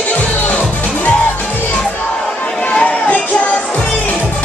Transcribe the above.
Because we.